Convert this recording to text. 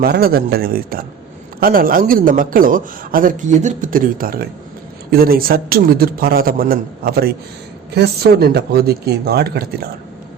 மரண தண்டனை விதித்தான். ஆனால் அங்கிருந்த மக்களோ அதற்கு எதிர்ப்பு தெரிவித்தார்கள். இதனை சற்றும் எதிர்பாராத மன்னன் அவரை கெர்சோன் என்ற பகுதிக்கு நாடு கடத்தினான்.